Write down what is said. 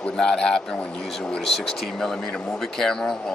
Would not happen when using with a 16mm movie camera.